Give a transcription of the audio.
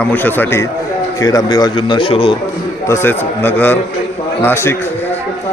अमावस्येसाठी खेड, आंबेगाव, जुन्नर, शिरूर तसेच नगर, नाशिक.